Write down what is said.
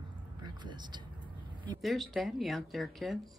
Breakfast. There's Daddy out there, kids.